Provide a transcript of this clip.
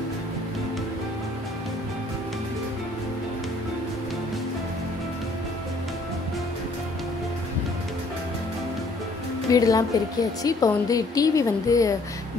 வீடெல்லாம் பெருக்கியாச்சு. இப்போ வந்து டிவி வந்து